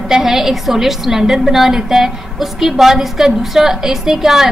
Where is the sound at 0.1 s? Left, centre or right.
Centre.